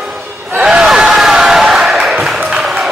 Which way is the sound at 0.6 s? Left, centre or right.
Centre.